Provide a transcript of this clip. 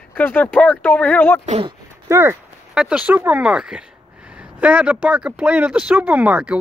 Because they're parked over here. Look, there, at the supermarket. They had to park a plane at the supermarket.